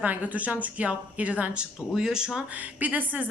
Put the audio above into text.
Ben götüreceğim çünkü Yakup geceden çıktı, uyuyor şu an. Bir de siz